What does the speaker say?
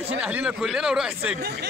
عايزين أهالينا كلنا ونروح السجن.